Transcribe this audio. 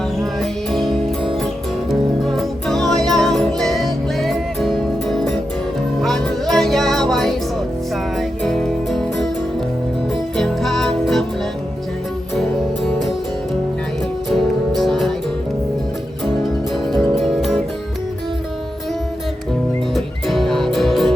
ลูกน้อยยังเล็กๆ ภรรยาไว้สดใส เคียงข้างกำลังใจ ในสายดนตรี ที่